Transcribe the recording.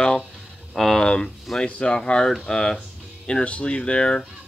Nice hard inner sleeve there.